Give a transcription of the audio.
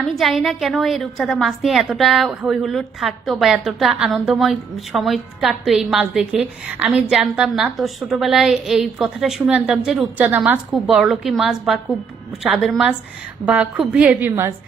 আমি জানি না কেন এই রূপচাঁদা মাছ নিয়ে এতটা হই হুল্লোড় থাকতো বা এতটা আনন্দময় সময় কাটতো এই মাছ দেখে, আমি জানতাম না। তো ছোটোবেলায় এই কথাটা শুনে আনতাম যে রূপচাঁদা মাছ খুব বড়লোকি মাছ বা খুব স্বাদের মাছ বা খুব ভিআইপি মাছ।